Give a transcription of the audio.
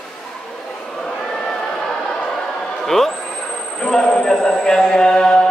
Luar biasa sekali ya.